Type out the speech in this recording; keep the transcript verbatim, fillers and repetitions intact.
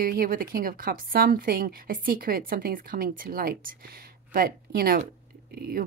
Here with the King of Cups, something, a secret, something is coming to light. But, you know, you're